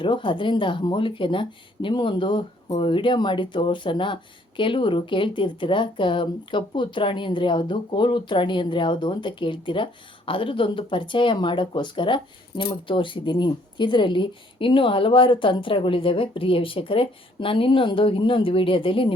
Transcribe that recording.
ಅದರಿಂದ ಆ ಮೂಲಿಕೆನ ನಿಮಗೊಂದು ವಿಡಿಯೋ ಮಾಡಿ ತೋರ್ಸೋಣ. ಕೆಲವರು ಕೇಳ್ತಿರ್ತೀರ, ಕಪ್ಪು ಉತ್ತರಾಣಿ ಅಂದರೆ ಯಾವುದು, ಕೋಲು ಉತ್ತರಾಣಿ ಅಂದರೆ ಯಾವುದು ಅಂತ ಕೇಳ್ತೀರ. ಅದರದ್ದೊಂದು ಪರಿಚಯ ಮಾಡೋಕ್ಕೋಸ್ಕರ ನಿಮಗೆ ತೋರಿಸಿದ್ದೀನಿ. ಇದರಲ್ಲಿ ಇನ್ನೂ ಹಲವಾರು ತಂತ್ರಗಳಿದ್ದಾವೆ ಪ್ರಿಯ ವೀಕ್ಷಕರೇ. ನಾನು ಇನ್ನೊಂದು ವಿಡಿಯೋದಲ್ಲಿ.